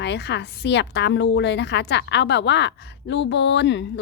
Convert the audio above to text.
ค่ะ เสียบตามรูเลยนะคะ จะเอาแบบว่ารูบน